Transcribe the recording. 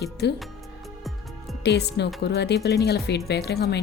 ಇತ್ತು. ಟೇಸ್ಟ್ ನೋಕುರು. ಅದೇ ಪೋಲೆ ನಿಂಗಳ feedback comment.